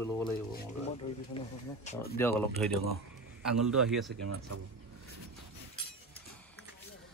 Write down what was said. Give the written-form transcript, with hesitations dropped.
ল'ব লাগিব। দিয়ক, অলপ ধৰি দিয়ক। অঁ, আঙুলিটো আহি আছে কেমেৰাত, চাব।